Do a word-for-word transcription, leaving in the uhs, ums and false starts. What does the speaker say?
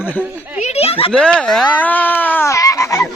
দে।